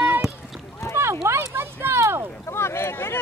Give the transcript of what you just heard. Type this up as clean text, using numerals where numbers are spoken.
Come on, White, let's go. Come on, man, get it.